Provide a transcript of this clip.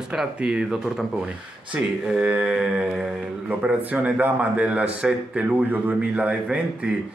Estratti, dottor Tamponi. Sì, l'operazione Dama del 7 luglio 2020.